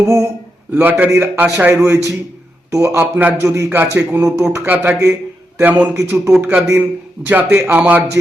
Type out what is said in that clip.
তবু লটারির আশায় রয়েছি। তো আপনার যদি কাছে কোনো টোটকা থাকে, তেমন কিছু টোটকা দিন, যাতে আমার যে